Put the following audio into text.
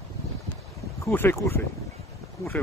Кушай, кушай. Кушай.